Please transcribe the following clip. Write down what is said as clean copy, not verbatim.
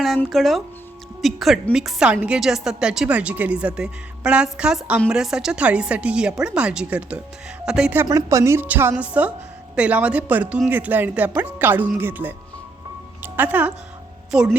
जणांकडं तिखट मिक्स सांडगे जे असतात त्याची भाजी केली जाते, पण आज खास आमरसाच्या थाळीसाठी ही आपण भाजी करतोय. आता इथे आपण पनीर छान असं तेलामध्ये परतून घेतलं आहे आणि ते आपण काढून घेतलं आहे. आता फोडणी.